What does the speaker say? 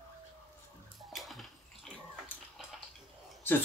是。